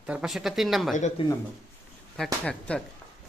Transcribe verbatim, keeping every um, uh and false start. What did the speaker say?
তার পাশে এটা তিন নাম্বার। এটা তিন নম্বর। থাক থাক থাক।